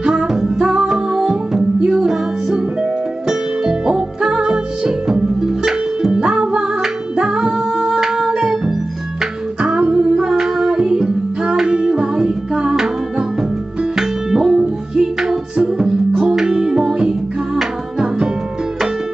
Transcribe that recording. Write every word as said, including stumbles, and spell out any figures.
旗を揺らすおかしらは誰、甘いパイはいかが、もう一つ恋もいかが。